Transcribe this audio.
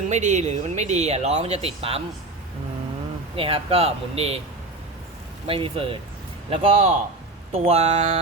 ไม่ดีหรือมันไม่ดีอ่ะล้อมันจะติดปั๊ม อืม นี่ครับก็หมุนดี ไม่มีฝืดแล้วก็ตัว